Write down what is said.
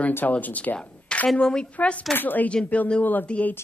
Intelligence gap. And when we pressed Special Agent Bill Newell of the